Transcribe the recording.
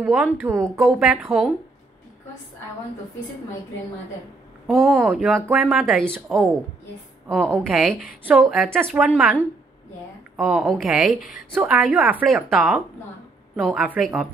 Want to go back home? Because I want to visit my grandmother. Oh, your grandmother is old. Yes. Oh, okay. So just one month? Yeah. Oh, okay. So are you afraid of dog? No. No afraid of.